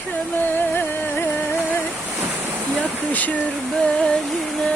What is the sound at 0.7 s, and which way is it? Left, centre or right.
Music, left.